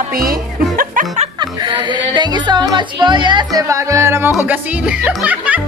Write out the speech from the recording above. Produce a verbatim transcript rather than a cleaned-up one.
Happy? Thank you so much po. Yes, eh, bago na naman hugasin.